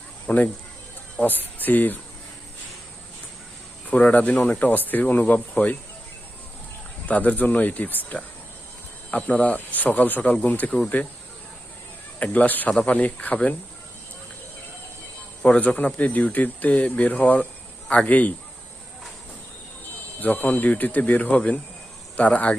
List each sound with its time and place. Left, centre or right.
0.3 s speech: left
3.8 s speech: left
7.1 s speech: left
12.2 s speech: left
15.4 s speech: left
20.1 s speech: left